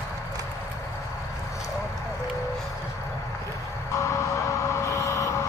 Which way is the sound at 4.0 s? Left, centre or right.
Left.